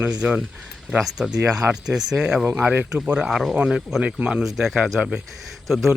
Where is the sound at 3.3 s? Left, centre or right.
Centre.